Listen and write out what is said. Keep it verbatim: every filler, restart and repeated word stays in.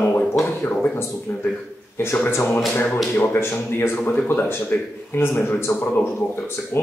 Подихи робить наступний вдих. Якщо при цьому виникає великий опір, що не дає зробити подальший вдих і не знижується впродовж двох-трьох секунд,